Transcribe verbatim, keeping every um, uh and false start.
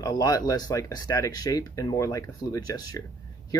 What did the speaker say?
A lot less like a static shape and more like a fluid gesture. Here